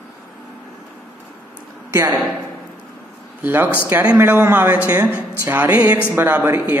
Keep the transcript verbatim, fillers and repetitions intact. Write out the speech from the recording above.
ત્યારે લક્ષ ક્યારે મેળવવામાં આવે છે? જ્યારે એક્સ બરાબર એ.